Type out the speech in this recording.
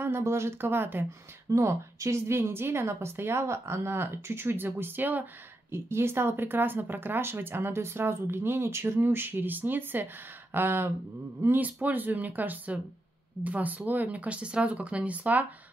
Она была жидковатая, но через 2 недели она постояла, она чуть-чуть загустела, ей стало прекрасно прокрашивать, она дает сразу удлинение, чернющие ресницы. Не использую, мне кажется, два слоя, мне кажется, сразу как нанесла,